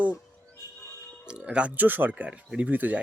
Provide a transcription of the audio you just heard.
রাজ্য সরকার রিভিউতে যায়।